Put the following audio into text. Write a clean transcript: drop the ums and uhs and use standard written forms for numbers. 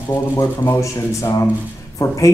Golden Boy Promotions for.